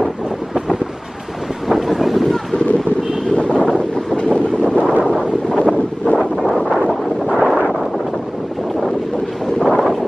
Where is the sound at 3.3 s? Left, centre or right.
Left.